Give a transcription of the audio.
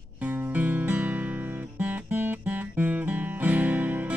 (no speech)